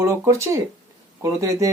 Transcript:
গোলক করছি, কোনোতে।